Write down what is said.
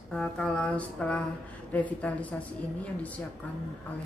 Kalau setelah revitalisasi ini yang disiapkan oleh